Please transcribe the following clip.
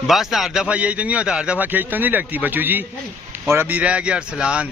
बस ना, हर दफ़ा यही तो नहीं होता, हर दफ़ा खींच तो नहीं लगती बच्चू जी। और अभी रह गया अरसलान।